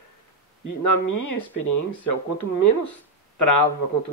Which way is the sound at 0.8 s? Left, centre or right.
Left.